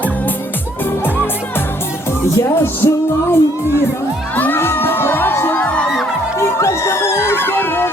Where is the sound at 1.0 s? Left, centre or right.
Left.